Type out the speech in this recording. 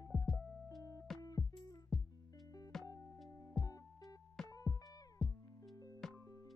(no speech)